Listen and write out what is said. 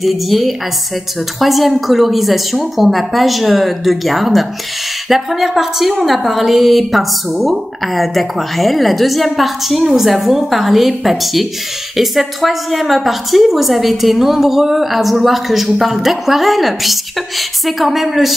Dédiée à cette troisième colorisation pour ma page de garde. La première partie, on a parlé pinceau, d'aquarelle. La deuxième partie, nous avons parlé papier. Et cette troisième partie, vous avez été nombreux à vouloir que je vous parle d'aquarelle, puisque c'est quand même le